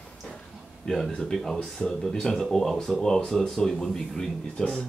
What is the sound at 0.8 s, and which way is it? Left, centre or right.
Speech, centre.